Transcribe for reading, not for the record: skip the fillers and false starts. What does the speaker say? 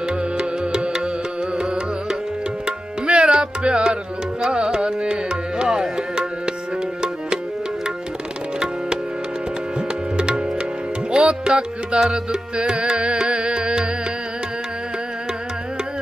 میرا پیار لکا نے سکدے۔ او تک درد تے۔